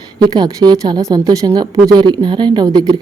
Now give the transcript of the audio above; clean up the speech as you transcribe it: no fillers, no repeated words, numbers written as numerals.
ఇక అక్షయ చాలా సంతోషంగా పూజారి నారాయణరావు దగ్గరికి.